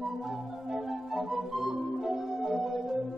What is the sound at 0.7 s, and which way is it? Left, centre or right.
Music, centre.